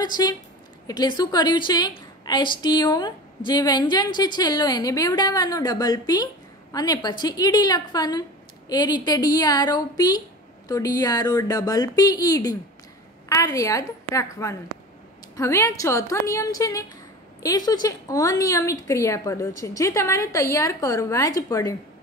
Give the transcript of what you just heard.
છે, એટલે શું કર્યું છે? એસટીઓ જે વ્યંજન છે છેલ્લો એને બેવડાવવાનો, ડબલ પી અને પછી ઈડી લખવાનું. એ રીતે ડીઆરઓપી તો DROPPED, આ યાદ રાખવાનું. હવે આ ચોથો નિયમ છે ને, એ શું છે? અનિયમિત ક્રિયાપદો છે, જે તમારે તૈયાર કરવા જ પડે.